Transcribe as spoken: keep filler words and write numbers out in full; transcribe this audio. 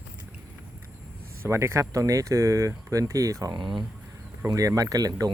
สวัสดีครับ ตรงนี้คือพื้นที่ของ โรงเรียนบ้านกะเหลืองดง